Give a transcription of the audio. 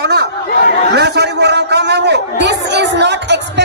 ना, मैं सॉरी बोल रहा हूँ, कम है वो। This is not.